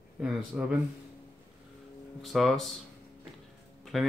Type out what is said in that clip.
In this oven, exhaust, plenty.